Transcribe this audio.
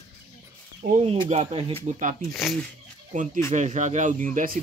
Ou um lugar para a gente botar pintinhos quando tiver já graudinho dessa.